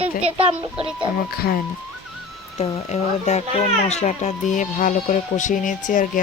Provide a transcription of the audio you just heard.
আমার খায় না। তো এভাবে দেখো মশলাটা দিয়ে ভালো করে কষিয়ে নিচ্ছি আর।